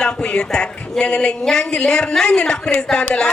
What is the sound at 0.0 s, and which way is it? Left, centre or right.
A man's voice, centre.